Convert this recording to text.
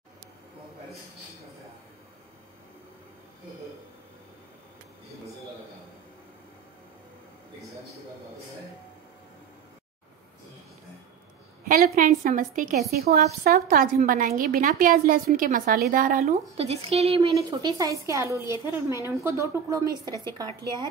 बहुत पहले से कोशिश करते आ रहे हैं। ये मजे वाला काम है। एग्जाम्स के बाद वापस आए? जरूर करते हैं। हेलो फ्रेंड्स, नमस्ते। कैसे हो आप सब। तो आज हम बनाएंगे बिना प्याज लहसुन के मसालेदार आलू। तो जिसके लिए मैंने छोटे साइज़ के आलू लिए थे और मैंने उनको दो टुकड़ों में इस तरह से काट लिया है।